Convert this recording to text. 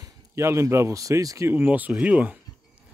E a lembrar vocês que o nosso rio, ó,